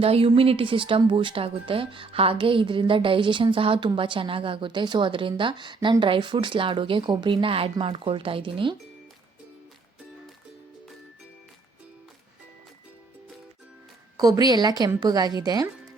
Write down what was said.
Immunity system ಬೂಸ್ಟ್ ಆಗುತ್ತೆ. ಹಾಗೆ ಇದರಿಂದ ಡೈಜೆಷನ್ ಸಹ ತುಂಬ ಚೆನ್ನಾಗಾಗುತ್ತೆ. ಸೊ ಅದರಿಂದ ನಾನು ಡ್ರೈ ಫ್ರೂಟ್ಸ್ ಲಾಡುಗೆ ಕೊಬ್ಬರಿನ ಆ್ಯಡ್ ಮಾಡ್ಕೊಳ್ತಾ ಇದ್ದೀನಿ. ಕೊಬ್ಬರಿ ಎಲ್ಲ ಕೆಂಪಗಾಗಿದೆ.